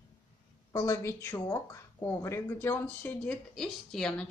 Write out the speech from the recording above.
Половичок, коврик, где он сидит, и стеночка.